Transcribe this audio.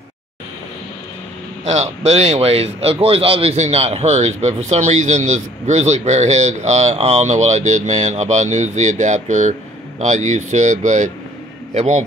But anyways, of course, obviously not hers, but for some reason, this grizzly bear head, I don't know what I did, man. I bought a new Z adapter, not used to it, but it won't.